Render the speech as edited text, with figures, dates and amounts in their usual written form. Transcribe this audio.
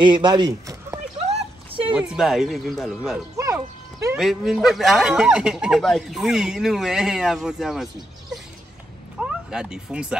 E, Babi. Oh my God, chéri. Bon ti bagay, vin, vin pale, vin pale. Wow. Vin, vin, vin, ah. Wi, nou, avanse, avanse. Gade, foum sa.